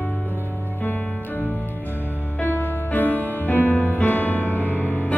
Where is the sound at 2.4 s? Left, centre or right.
Left.